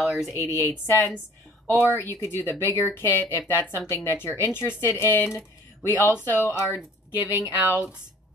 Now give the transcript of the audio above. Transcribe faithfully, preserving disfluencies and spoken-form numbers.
eighty-eight cents. Or you could do the bigger kit if that's something that you're interested in. We also are giving out